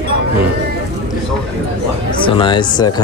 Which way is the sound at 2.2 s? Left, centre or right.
Centre.